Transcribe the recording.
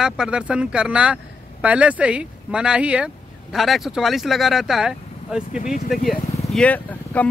प्रदर्शन करना पहले से ही मनाही है, धारा 144 लगा रहता है। और इसके बीच देखिए ये।